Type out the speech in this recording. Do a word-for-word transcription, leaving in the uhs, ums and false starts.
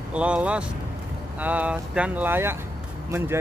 Lolos uh, dan layak menjadi.